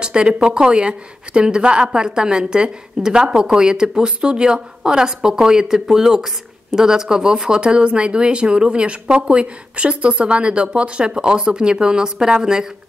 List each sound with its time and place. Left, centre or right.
0.0 s speech: right